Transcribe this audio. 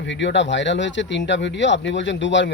ভিডিওটা ভাইরাল হয়েছে, তিনটা ভিডিও, আপনি বলছেন দুবার।